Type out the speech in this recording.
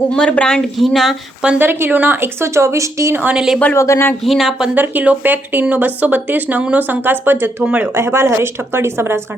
ઉમર બ્રાન્ડ ઘીના 15 કિલોના 124 ટીન અને લેબલ વગરના ઘીના 15 કિલો પેક ટીનનો 232 નંગનો શંકાસ્પદ જથ્થો મળ્યો. અહેવાલ હરેશ ઠક્કર, ડીસા, બનાસકાંઠા.